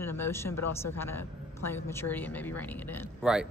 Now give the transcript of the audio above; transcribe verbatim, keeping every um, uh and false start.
Emotion, but also kind of playing with maturity and maybe reining it in. Right.